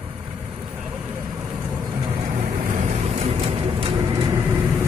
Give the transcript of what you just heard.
(no speech)